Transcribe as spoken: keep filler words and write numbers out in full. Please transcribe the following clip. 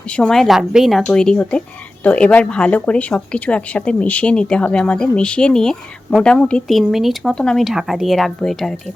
সময় লাগবেই না তৈরি হতে। তো এবার ভালো করে সব কিছু একসাথে মিশিয়ে নিতে হবে আমাদের। মিশিয়ে নিয়ে মোটামুটি তিন মিনিট মতন আমি ঢাকা দিয়ে রাখবো এটাকে।